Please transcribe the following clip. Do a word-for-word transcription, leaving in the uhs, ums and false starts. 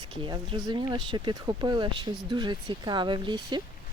Я зрозуміла, що підхопила щось дуже цікаве в лісі.